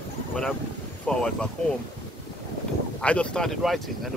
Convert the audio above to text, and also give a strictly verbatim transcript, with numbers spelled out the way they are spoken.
When I forward back home, I just started writing. And